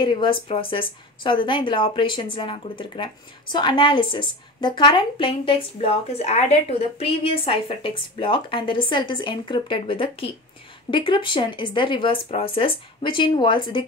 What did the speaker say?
Reverse process. So அதுதான் இதில் ஆப்ரேஷன்ஸில் நான் கொடுத்துருக்குறேன். So analysis. The current plain text block is added to the previous ciphertext block and the result is encrypted with a key. Decryption is the reverse process, which involves